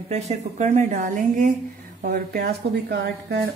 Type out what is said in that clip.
Pressure cooker में डालेंगे और प्याज को भी काट कर।